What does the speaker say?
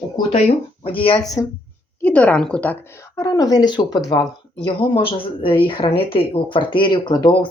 Укутаю одіяльцем і до ранку так. А рано винесу у підвал. Його можна і хранити у квартирі, у кладовці.